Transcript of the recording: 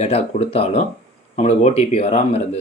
Data கொடுத்தாலும் நம்மளுக்கு OTP வராமல் இருந்தது.